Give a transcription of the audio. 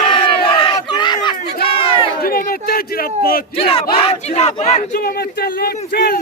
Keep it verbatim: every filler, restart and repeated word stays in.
যুব মোর্চা জিন্দাবাদ, জিন্দাবাদ, জিন্দাবাদ। যুব মোর্চা লড়ছে।